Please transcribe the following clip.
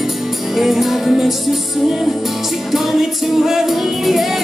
It happened much too soon. She called me to her room, yeah.